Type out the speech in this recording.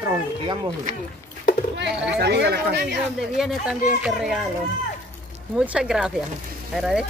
Digamos, ahí saluda la cámara. Y donde viene también este regalo. Muchas gracias. Agradezco.